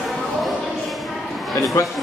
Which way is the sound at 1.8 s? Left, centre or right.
Left.